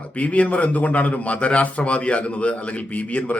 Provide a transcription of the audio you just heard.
PV Anwar എന്തുകൊണ്ടാണ് ഒരു മതരാഷ്ട്രവാദിയാകുന്നത്, അല്ലെങ്കിൽ PV Anwar